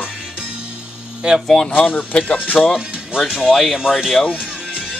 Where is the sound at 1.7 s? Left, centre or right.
Left.